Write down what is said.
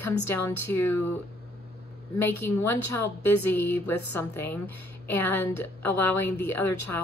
Comes down to making one child busy with something and allowing the other child.